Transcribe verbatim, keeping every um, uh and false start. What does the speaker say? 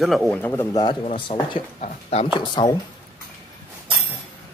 Rất là ổn trong cái tầm giá chỉ có là sáu triệu, à, tám triệu sáu.